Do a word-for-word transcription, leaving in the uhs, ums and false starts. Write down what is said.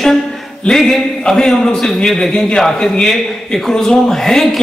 लेकिन अभी हम लोग सिर्फ ये देखें कि आखिर ये एक्रोसोम है क्या।